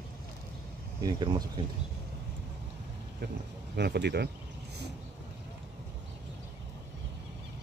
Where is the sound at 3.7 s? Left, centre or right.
Right.